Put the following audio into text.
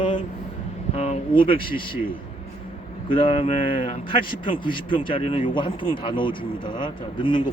한 500cc, 그 다음에 한 80평, 90평짜리는 요거 한 통 다 넣어줍니다. 자, 넣는 거.